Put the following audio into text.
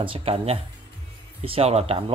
Sắc cạnh nha. Phía sau là trạm.